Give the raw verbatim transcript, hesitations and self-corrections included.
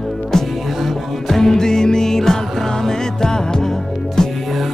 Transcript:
Ti amo, prendimi l'altra metà. Ti amo.